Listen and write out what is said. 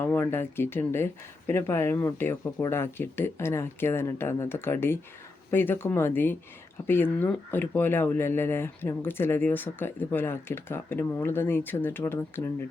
ഉണ്ടാക്കിയിട്ടുണ്ട്. പിന്നെ പഴം മുട്ടയൊക്കെ കൂടെ ആക്കിയിട്ട് അങ്ങനെ ആക്കിയതാണ് കേട്ടോ അന്നത്തെ കടി. അപ്പോൾ ഇതൊക്കെ മതി. അപ്പോൾ എന്നും ഒരുപോലെ ആവില്ലല്ലോ അല്ലേ? അപ്പം നമുക്ക് ചില ദിവസമൊക്കെ ഇതുപോലെ ആക്കിയെടുക്കാം. പിന്നെ മോളിത് നീച്ച് വന്നിട്ട് ഇവിടെ നിൽക്കുന്നുണ്ട്.